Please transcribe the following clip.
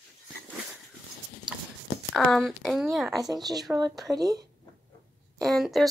And yeah, I think she's really pretty. And there's